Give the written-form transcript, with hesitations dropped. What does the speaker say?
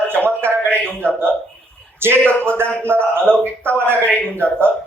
चमत्काराकडे घेऊन जातं, जे तत्वज्ञान तुम्हाला अलौकिकतावादाकडे घेऊन जातं.